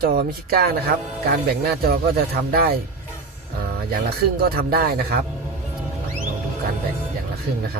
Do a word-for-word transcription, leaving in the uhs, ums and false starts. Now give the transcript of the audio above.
จอมิชิก้านะครับ การแบ่งหน้าจอก็จะทำได้ อาอย่างละครึ่งก็ทำได้นะครับ เราลองดูการแบ่งอย่างละครึ่งนะครับ